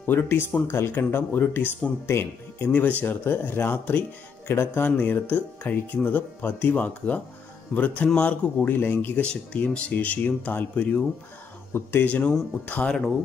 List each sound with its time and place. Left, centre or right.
0.0 s speech: left
9.2 s speech: centre; by 12.1 s left
12.1 s speech: left
12.8 s speech: centre